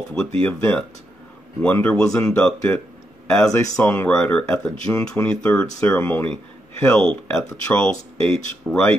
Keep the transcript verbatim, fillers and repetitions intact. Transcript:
With the event. Wonder was inducted as a songwriter at the June twenty-third ceremony held at the Charles H. Wright.